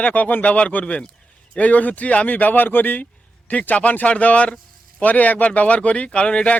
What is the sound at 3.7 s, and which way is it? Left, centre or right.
Speech, left.